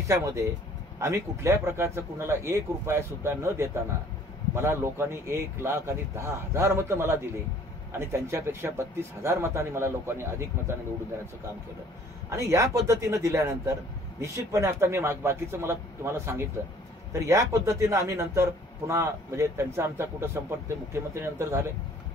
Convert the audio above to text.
त्याच्यामध्ये आम्ही कुठल्याही प्रकारचं कुणाला एक रुपया सुद्धा न देताना मला लोकांनी 1,10,000 मतं मला दिली आणि त्यांच्यापेक्षा 32,000 मतांनी मला लोकांनी अधिक मतांनी निवडून देण्याचं काम केलं. आणि या पद्धतीनं दिल्यानंतर निश्चितपणे आता मी बाकीचं मला तुम्हाला सांगितलं तर या पद्धतीनं आम्ही नंतर पुन्हा म्हणजे त्यांचा आमचा कुठं संपर्क ते मुख्यमंत्री नंतर झाले.